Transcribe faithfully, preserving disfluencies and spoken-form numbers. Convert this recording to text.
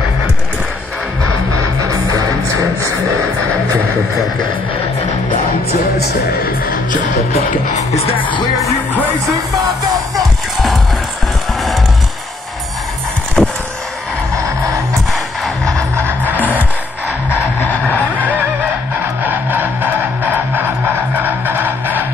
Jump the fuck up. Jump the fuck up. Is that clear, you crazy motherfucker?